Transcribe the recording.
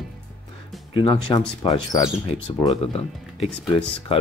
Dün akşam sipariş verdim Hepsiburada'dan. Express.